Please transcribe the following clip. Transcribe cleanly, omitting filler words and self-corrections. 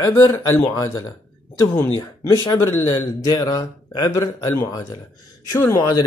عبر المعادلة. انتبهوا منيح، مش عبر الدائرة، عبر المعادلة. شو المعادلة؟